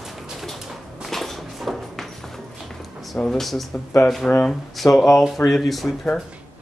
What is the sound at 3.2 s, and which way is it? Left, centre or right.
Speech, centre.